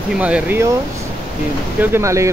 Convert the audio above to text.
Encima de ríos y creo que me alegro.